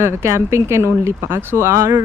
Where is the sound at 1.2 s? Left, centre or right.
Right.